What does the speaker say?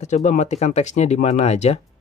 Kita coba matikan teksnya di mana aja.